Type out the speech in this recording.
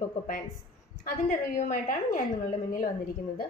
പോക്കോ pants. അതിന്റെ റിവ്യൂവുമായിട്ടാണ് ഞാൻ നിങ്ങളുടെ മുന്നിൽ വന്നിരിക്കുന്നത്.